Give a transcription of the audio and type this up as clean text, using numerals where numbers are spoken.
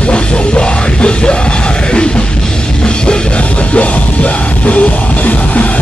Wash away the day. And never come back to us.